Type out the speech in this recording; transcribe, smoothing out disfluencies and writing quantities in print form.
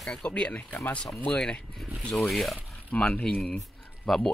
Cái cốp điện này, cam 360 này, rồi màn hình và bộ.